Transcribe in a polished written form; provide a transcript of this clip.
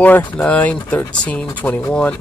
4, 9, 13, 21,